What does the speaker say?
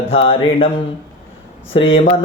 ధారిణం.